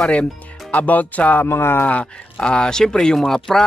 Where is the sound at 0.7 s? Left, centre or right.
Left.